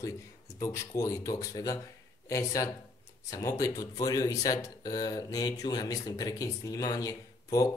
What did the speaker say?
Zbog škole i tog svega. E sad sam opet otvorio i sad neću, ja mislim, prekinuti snimanje.